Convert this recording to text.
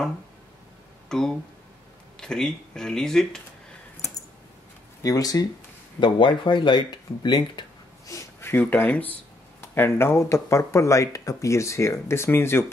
1, 2, 3, release it. You will see the Wi-Fi light blinked few times and now the purple light appears here. This means your